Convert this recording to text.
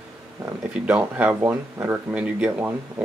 If you don't have one, I'd recommend you get one.